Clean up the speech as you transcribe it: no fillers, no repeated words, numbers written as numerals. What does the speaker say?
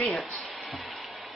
It.